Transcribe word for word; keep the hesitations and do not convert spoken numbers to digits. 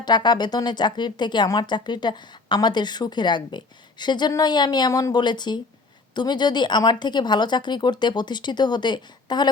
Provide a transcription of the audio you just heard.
টাকা বেতনের চাকরির থেকে আমার চাকরিটা আমাদের সুখে রাখবে, সেজন্যই আমি এমন বলেছি। তুমি যদি আমার থেকে ভালো চাকরি করতে, প্রতিষ্ঠিত হতে, তাহলে।